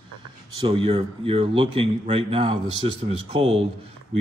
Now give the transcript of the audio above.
So you're looking right now, the system is cold.